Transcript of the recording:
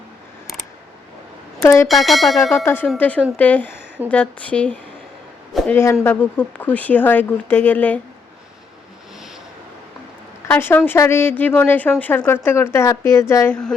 তো এই পাকা পাকা কথা শুনতে শুনতে যাচ্ছি। রেহান বাবু খুব খুশি হয় ঘুরতে গেলে। আর সংসারী জীবনে সংসার করতে করতে হাঁপিয়ে যায়।